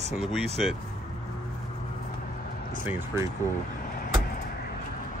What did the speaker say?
And look where you sit. This thing is pretty cool.